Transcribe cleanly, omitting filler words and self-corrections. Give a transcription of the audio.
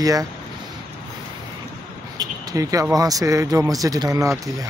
है, ठीक है, वहाँ से जो मस्जिद जनाना आती है।